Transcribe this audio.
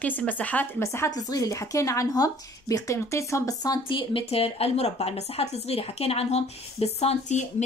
قيس المساحات الصغيرة اللي حكينا عنهم بنقيسهم بالسنتيمتر المربع. المساحات الصغيرة حكينا عنهم بالسنتيمتر.